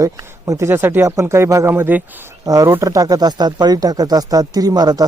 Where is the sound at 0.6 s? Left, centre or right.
Right.